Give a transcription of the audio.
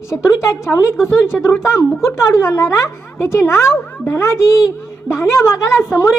शत्रूच्या छावणीत घुसून शत्रूचा मुकुट काढून आणणारा, त्याचे नाव धनाजी. ढाण्या वाघाला समोर.